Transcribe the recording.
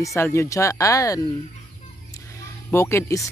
Rizal nyo dyan. Bukid is